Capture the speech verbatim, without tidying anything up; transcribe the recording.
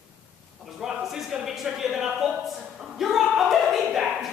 I was right, this is going to be trickier than I thought. You're right, I'm going to need that.